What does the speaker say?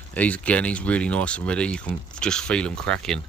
He's really nice and ready. You can just feel them cracking.